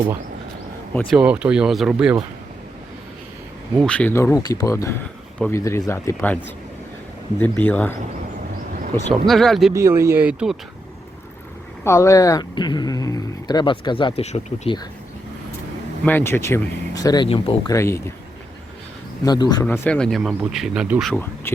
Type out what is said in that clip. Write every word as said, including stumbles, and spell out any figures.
Оцього, хто його зробив, уші, но руки под- повідрізати, пальці. Дебіла. Кусок. На жаль, дебіли є і тут. Але треба сказати, що тут їх менше, ніж в середньому по Україні. На душу населення, мабуть, чи на душу. Чи